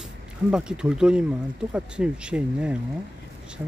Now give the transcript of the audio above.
한 바퀴 돌더니만 똑같은 위치에 있네요. 참.